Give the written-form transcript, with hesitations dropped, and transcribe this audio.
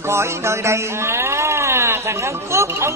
Khỏi nơi đây. À, thằng ăn cướp ông.